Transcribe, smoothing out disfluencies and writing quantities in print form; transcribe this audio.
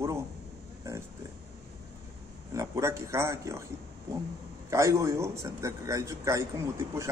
En la pura quijada, aquí abajito, pum. Caigo yo, caí como tipo.